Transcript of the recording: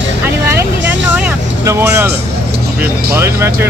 අනිවාර්යෙන් දිනන්න ඕනේ අපි. ඕනේ අද. අපි පළවෙනි මැච්.